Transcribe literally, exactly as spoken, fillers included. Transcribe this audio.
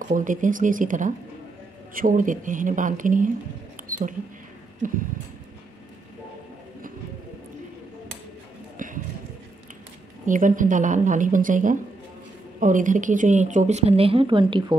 खोल देते हैं, इसलिए इसी तरह छोड़ देते हैं, इन्हें बांधते नहीं है, सॉरी। ये वन फंदा लाल लाल ही बन जाएगा। और इधर के जो ये चौबीस फंदे हैं, ट्वेंटी फोर।